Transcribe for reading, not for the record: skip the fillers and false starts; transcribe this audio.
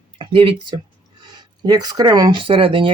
Дивіться, як з кремом всередині.